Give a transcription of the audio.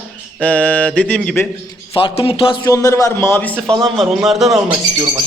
Dediğim gibi farklı mutasyonları var. Mavisi falan var. Onlardan almak istiyorum.